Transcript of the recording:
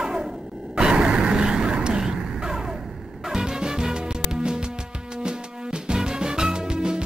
Well done.